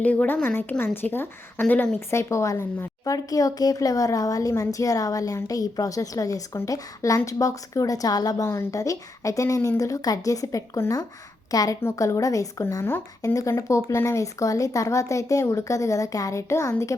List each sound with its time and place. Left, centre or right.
0.0 s a woman's voice: left
2.0 s a woman's voice: left
8.4 s a woman's voice: left
8.8 s a woman's voice: left